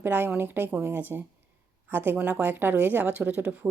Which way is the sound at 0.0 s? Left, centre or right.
Right.